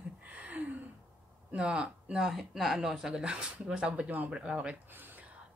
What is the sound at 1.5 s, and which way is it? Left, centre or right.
Speech, centre.